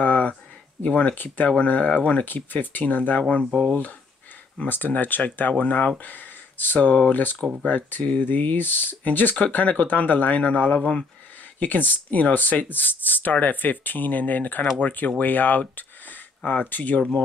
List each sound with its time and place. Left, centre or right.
0.0 s a sound: left
0.9 s speech: left
3.2 s speech: left
4.6 s speech: left
11.6 s speech: left